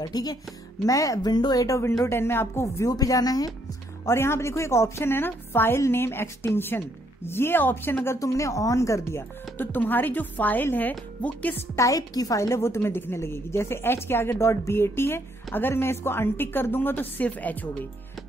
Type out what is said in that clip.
ठीक है, मैं विंडो 8 और विंडो 10 में आपको व्यू पे जाना है और यहाँ पे देखो एक ऑप्शन है ना, file name extension. ये ऑप्शन अगर तुमने ऑन कर दिया तो तुम्हारी जो फाइल है वो किस टाइप की फाइल है वो तुम्हें दिखने लगेगी। जैसे H के आगे .bat है, अगर मैं इसको अनटिक कर दूंगा तो सिर्फ H हो गई।